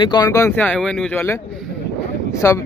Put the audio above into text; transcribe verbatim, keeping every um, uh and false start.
कौन कौन से आए हुए न्यूज वाले सब।